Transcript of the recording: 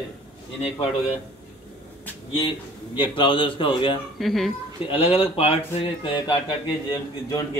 ये एक पार्ट हो गया, ये ट्राउजर्स का हो गया। अलग अलग पार्ट से काट काट के जॉइंट।